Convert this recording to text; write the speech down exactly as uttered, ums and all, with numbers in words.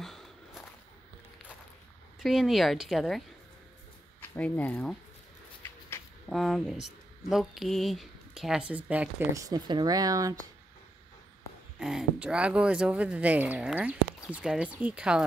Three in the yard together right now. Um, there's Loki. Cass is back there sniffing around. And Drago is over there. He's got his e-collar.